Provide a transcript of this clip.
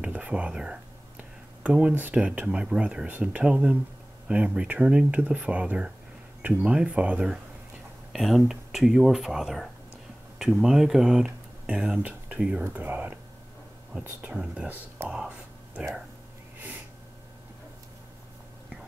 To the Father. Go instead to my brothers and tell them I am returning to the Father, to my Father, and to your Father, to my God and to your God. Let's turn this off there.